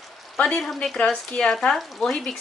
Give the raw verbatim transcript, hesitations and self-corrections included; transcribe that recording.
पनीर हमने क्रश किया था वही मिक्स।